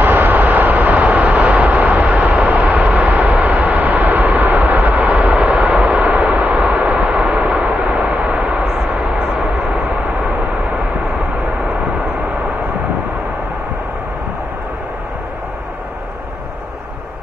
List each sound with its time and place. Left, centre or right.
0.0 s vehicle: right